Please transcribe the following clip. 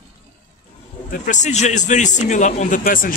The procedure is very similar on the passenger.